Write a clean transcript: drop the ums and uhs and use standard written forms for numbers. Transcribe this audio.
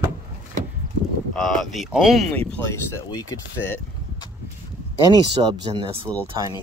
The only place that we could fit any subs in this little tiny